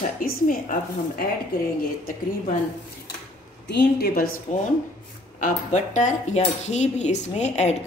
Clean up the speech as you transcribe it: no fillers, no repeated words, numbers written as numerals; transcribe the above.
इसमें अब हम ऐड करेंगे तकरीबन 3 टेबलस्पून। आप बटर या घी भी इसमें ऐड।